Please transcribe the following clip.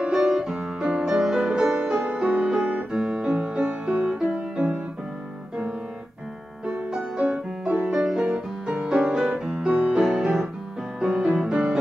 (no speech)